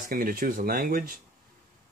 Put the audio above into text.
Asking me to choose a language.